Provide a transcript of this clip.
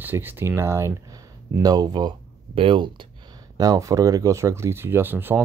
69 Nova build. Now, photo credit goes directly to Justin Swanson.